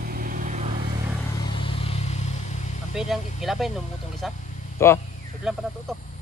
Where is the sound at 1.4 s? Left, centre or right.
Centre.